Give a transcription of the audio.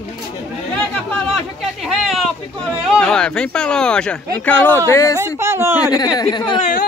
Pega pra loja que é de real, picolé. Olha, vem pra loja. Um calor desse. Vem pra loja que é picolé.